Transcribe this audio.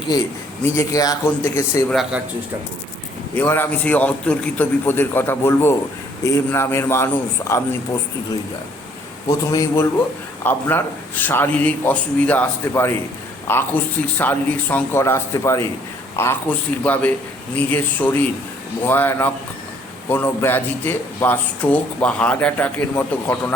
নিজেকে এখন থেকে সেভ রাখার চেষ্টা করুন। এবার আমি সেই অতর্কিত বিপদের কথা বলবো। এম নামের মানুষ, আপনি প্রস্তুত হয়ে যান। প্রথমেই বলবো, আপনার শারীরিক অসুবিধা আসতে পারে, আকস্মিক শারীরিক সংকট আসতে পারে, আকস্মিকভাবে নিজের শরীর ভয়ানক কোনো ব্যাধিতে বা স্ট্রোক বা হার্ট অ্যাটাকের মতো ঘটনা।